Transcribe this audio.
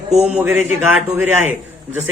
कोंब वगैरे जे गाठ वगैरे आहे, जसे.